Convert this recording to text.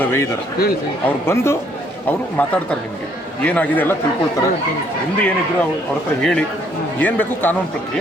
Way ಇದ್ದಾರೆ. ಅವ್ರು ಬಂದು ಅವರು ಮಾತಾಡ್ತಾರೆ, ನಿಮಗೆ ಏನಾಗಿದೆ ಎಲ್ಲ ತಿಳ್ಕೊಳ್ತಾರೆ. ನಿಮ್ದು ಏನಿದ್ರು ಅವ್ರ ಹತ್ರ ಹೇಳಿ, ಏನು ಬೇಕು ಕಾನೂನು ಪ್ರಕ್ರಿಯೆ.